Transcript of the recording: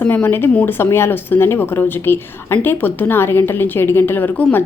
సమయం అనేది 3 సమయాలు వస్తుందండి ఒక రోజుకి. అంటే పొద్దున్న 6 గంటల నుంచి 7 గంటల వరకు,